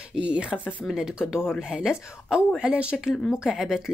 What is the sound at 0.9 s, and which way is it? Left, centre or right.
Speech, centre.